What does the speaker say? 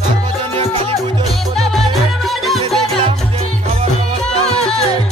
সার্বজনীয় কালী পুজোর উপলক্ষে এসে দেখলাম যে খাবার ব্যবস্থা হয়েছে।